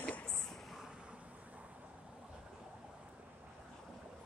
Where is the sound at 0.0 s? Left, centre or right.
Left.